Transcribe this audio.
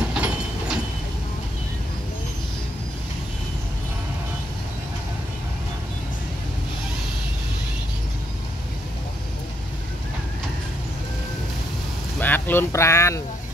សម្អាតខ្លួនប្រាណ។